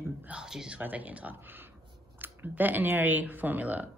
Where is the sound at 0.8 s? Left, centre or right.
Right.